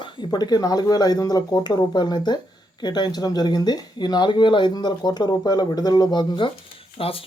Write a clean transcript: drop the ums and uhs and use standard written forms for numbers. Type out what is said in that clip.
ఇప్పటికే 4,500 కోట్ల రూపాయలనైతే కేటాయించడం జరిగింది. ఈ 4,500 కోట్ల రూపాయల విడుదలలో భాగంగా రాష్ట్ర